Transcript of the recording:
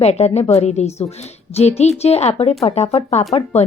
બેટરને ભરી દઈશું, જેથી જે આપણે ફટાફટ પાપડ.